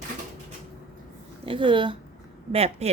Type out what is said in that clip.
นี่คือ แบบเผ็ด